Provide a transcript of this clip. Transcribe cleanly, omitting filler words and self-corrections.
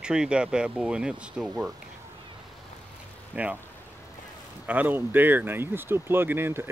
Retrieve that bad boy and it'll still work. Now, I don't dare. Now, you can still plug it into